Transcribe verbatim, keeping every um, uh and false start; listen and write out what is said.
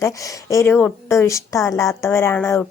എരിവ് ഒട്ടും ഇഷ്ടമല്ലാത്തവരാണ്.